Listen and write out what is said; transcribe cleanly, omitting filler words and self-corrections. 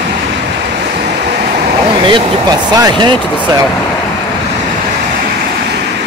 Dá um medo de passar, gente do céu.